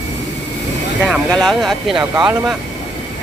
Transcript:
Cái hầm cá lớn ít khi nào có lắm á.